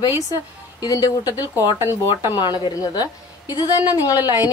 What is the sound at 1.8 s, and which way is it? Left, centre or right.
Speech, right.